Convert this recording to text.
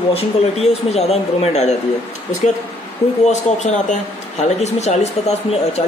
Washing quality है उसमें ज़्यादा इंप्रूवमेंट आ जाती है। उसके बाद क्विक वॉश का ऑप्शन आता है। हालांकि इसमें 40-50